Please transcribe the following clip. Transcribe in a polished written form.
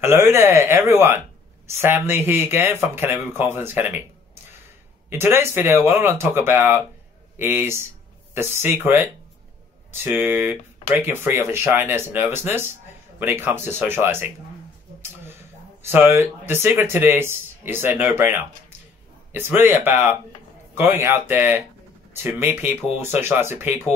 Hello there, everyone. Sam Lee here again from Academy Confidence Academy. In today's video, what I want to talk about is the secret to breaking free of your shyness and nervousness when it comes to socializing. So the secret to this is a no-brainer. It's really about going out there to meet people, socialize with people.